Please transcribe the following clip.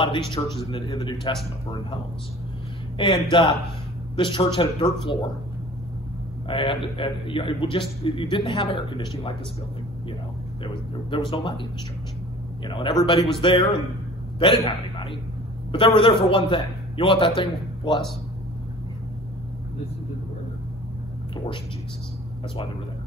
Of these churches in the New Testament were in homes. And this church had a dirt floor. And you know, it didn't have air conditioning like this building. You know, there was no money in this church. You know, and everybody was there, and they didn't have any money. But they were there for one thing. You know what that thing was? Listen to the word. To worship Jesus. That's why they were there.